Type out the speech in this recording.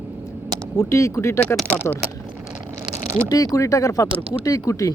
কোটি কোটি টাকার পাথর, কোটি কোটি টাকার পাথর, কোটি কোটি।